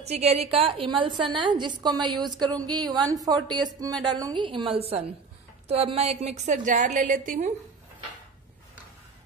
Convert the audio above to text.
कच्ची कैरी का इमल्सन है जिसको मैं यूज करूंगी। 1/4 टीस्पून में डालूंगी इमल्सन। तो अब मैं एक मिक्सर जार ले लेती हूँ।